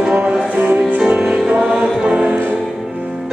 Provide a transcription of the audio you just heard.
Teach me thy way.